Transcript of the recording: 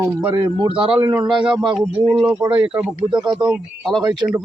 మరి 3 తరాల నుండి ఉండగా మాకు భూముల్లో కూడా ఇక్కడ బుద్ధకథం అలా 5 సెంటు.